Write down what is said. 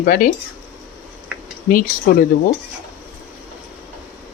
এবারে মিক্স করে দেবো।